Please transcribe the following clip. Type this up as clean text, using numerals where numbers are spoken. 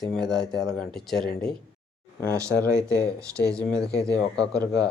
మీద అయితే అలాగ అంటించారండి. మాస్టర్ అయితే స్టేజ్ మీదకైతే ఒక్కొక్కరుగా.